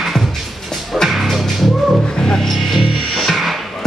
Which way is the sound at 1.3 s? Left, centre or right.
Centre.